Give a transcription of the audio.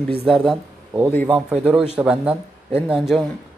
Bizlerden, oğlu Ivan Fedoroviç de benden, en can.